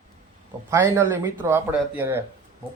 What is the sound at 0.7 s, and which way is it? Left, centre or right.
Speech, centre.